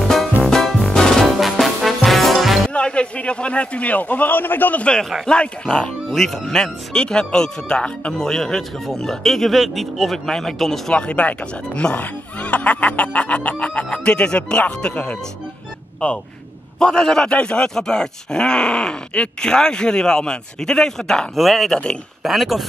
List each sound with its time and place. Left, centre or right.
0.5 s music: centre
2.7 s speech: left
5.2 s speech: centre
6.1 s speech: centre
10.9 s speech: left
16.8 s speech: centre